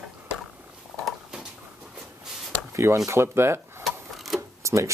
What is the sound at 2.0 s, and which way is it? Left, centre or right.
Writing, centre.